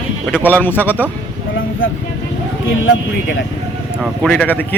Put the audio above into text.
ওইটা কলার মুসা কত? কলা মুসা কিনলাম 20 টাকা। 20 টাকা দিয়ে।